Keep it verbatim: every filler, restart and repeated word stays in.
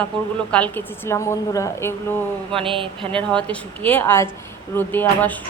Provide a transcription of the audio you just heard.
কাপড়গুলো কাল কেচেছিলাম বন্ধুরা, এগুলো মানে ফ্যানের হাওয়াতে শুকিয়ে আজ রোদে আবার।